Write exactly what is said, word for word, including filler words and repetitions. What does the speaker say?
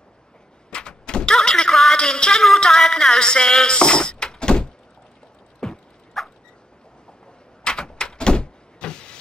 Doctor required in general diagnosis.